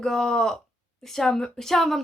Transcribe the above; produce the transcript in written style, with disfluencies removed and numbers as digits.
Chciałam wam